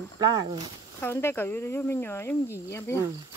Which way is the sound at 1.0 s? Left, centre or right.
Centre.